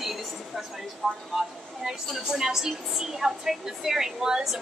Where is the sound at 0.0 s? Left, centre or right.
Centre.